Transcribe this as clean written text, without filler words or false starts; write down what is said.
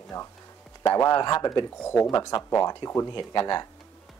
เนาะแต่ว่าถ้ามันเป็นโค้งแบบสปอร์ตที่คุณเห็นกันน่ะ